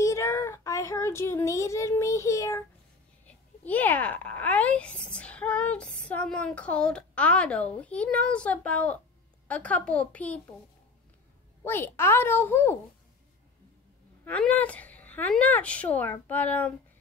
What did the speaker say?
Peter, I heard you needed me here. Yeah, I heard someone called Otto. He knows about a couple of people. Wait, Otto who? I'm not sure, but.